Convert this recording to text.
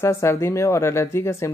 सर्दी में और एलर्जी के।